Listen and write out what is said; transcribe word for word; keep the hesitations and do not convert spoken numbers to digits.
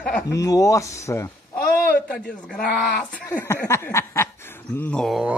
Nossa! Outra desgraça! Nossa!